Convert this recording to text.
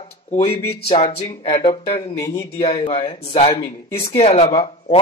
कोई भी charging adapter नहीं दिया हुआ है Xiaomi ने। इसके अलावा।